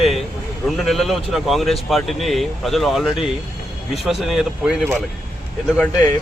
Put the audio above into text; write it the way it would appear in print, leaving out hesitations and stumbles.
2 నెలల్లో వచ్చిన కాంగ్రెస్ పార్టీని ప్రజలు ఆల్రెడీ విశ్వసనీయత పోయింది వాళ్ళకి. ఎందుకంటే